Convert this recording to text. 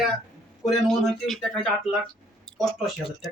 করে নোন হয়েছে টাকা হচ্ছে 8,88,000 টাকা।